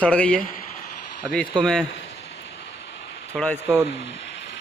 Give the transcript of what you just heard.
सड़ गई है। अभी इसको मैं थोड़ा इसको।